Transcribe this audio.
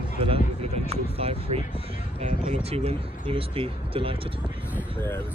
Villa with an eventual 5-3 penalty win. You must be delighted. Yeah, it was.